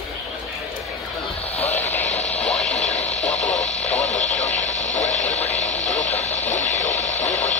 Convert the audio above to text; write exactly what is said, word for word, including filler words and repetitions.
Include Muscatine, Washington, Wapello, Columbus Junction, West Liberty, Wilton, Winfield, Rivers.